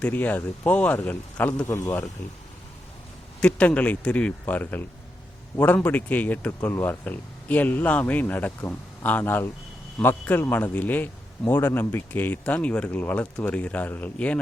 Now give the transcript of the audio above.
தெரியாது. போவார்கள், கலந்து கொள்வார்கள், திட்டங்களை தெரிவிப்பார்கள், உடன்படிக்கையை ஏற்றுக்கொள்வார்கள், எல்லாமே நடக்கும். ஆனால் மக்கள் மனதிலே மூட நம்பிக்கையைத்தான் இவர்கள் வளர்த்து வருகிறார்கள். ஏன்?